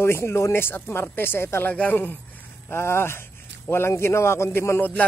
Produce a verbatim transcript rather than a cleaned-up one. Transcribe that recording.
Tuwing Lunes at Martes ay talagang uh, walang ginawa kundi manood lang.